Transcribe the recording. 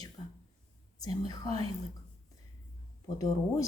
Це Михайлик. По дорозі.